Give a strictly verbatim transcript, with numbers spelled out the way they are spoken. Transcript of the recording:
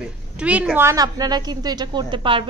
Two in one আপনারা কিন্তু এটা করতে পারবেন।